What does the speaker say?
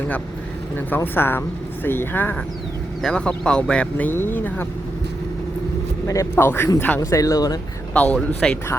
ครับ1 2 3 4 5แต่ว่าเขาเป่าแบบนี้นะครับ ไม่ได้เป่าขึ้นถังไซโลนะ เป่าใส่ถัง